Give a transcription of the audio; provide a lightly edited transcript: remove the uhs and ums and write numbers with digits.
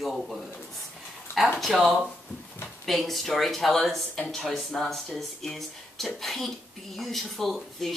Your words. Our job, being storytellers and Toastmasters, is to paint beautiful visuals.